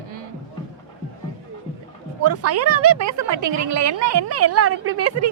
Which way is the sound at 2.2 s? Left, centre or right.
Right.